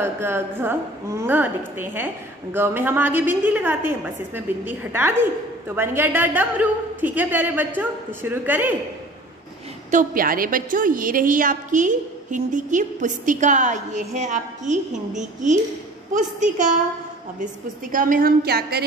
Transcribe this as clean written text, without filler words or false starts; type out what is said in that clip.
ग घ ङ लिखते हैं। ग में हम आगे बिंदी लगाते हैं, बस इसमें बिंदी हटा दी तो बन गया ड डमरू। ठीक है प्यारे बच्चों, तो शुरू करें। तो प्यारे बच्चों, ये रही आपकी हिंदी की पुस्तिका, ये है आपकी हिंदी की पुस्तिका। अब इस पुस्तिका में हम क्या करें?